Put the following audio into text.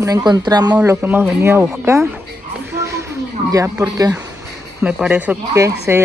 No encontramos lo que hemos venido a buscar. Ya, porque me parece que se